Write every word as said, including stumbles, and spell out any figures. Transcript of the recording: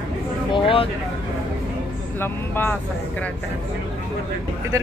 बहुत लंबा सा एक रहता है। इधर।